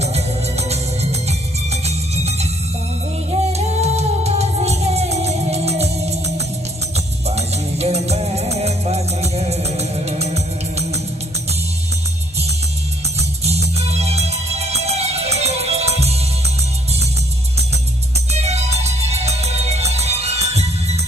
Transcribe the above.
बाजीगर, बाजीगर। बाजीगर मैं बाजीगर।